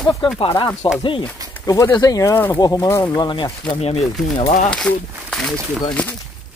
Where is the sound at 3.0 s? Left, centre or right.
Left.